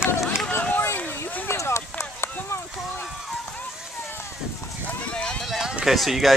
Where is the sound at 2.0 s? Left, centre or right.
Left.